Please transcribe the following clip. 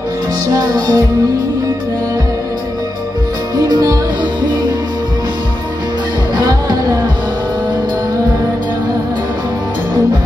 Sa pagitan, hinagpit, alaala na.